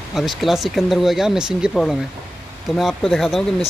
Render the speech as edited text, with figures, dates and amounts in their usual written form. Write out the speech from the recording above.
अब इस क्लासिक के अंदर हुआ क्या, मिसिंग की प्रॉब्लम है, तो मैं आपको दिखाता हूँ कि।